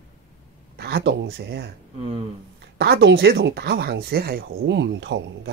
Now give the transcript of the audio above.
打戙寫啊！打戙寫同打橫寫係好唔同㗎。